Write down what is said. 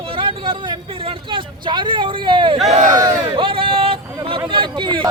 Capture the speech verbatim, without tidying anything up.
ಹೋರಾಟಗಾರರು M P Renukacharya ಅವರಿಗೆ. ಭಾರತ್ ಮಾತಾ ಕಿ.